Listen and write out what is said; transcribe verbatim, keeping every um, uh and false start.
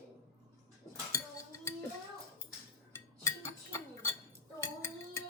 똥이에요. 칭칭이 똥이에요.